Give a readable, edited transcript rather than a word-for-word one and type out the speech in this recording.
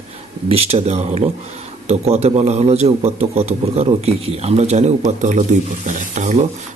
20টা দেওয়া হলো। তো কতে বলা হলো যে উপাত্ত কত প্রকার ও কি কি। আমরা জানি উপাত্ত হলো দুই প্রকার, একটা হলো